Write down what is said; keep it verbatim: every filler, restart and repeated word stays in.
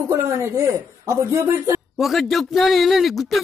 గురుకులం అనేది అప్పుడు చూపిస్తా. ఒకటి చెప్తున్నాను, వినండి, గుర్తు.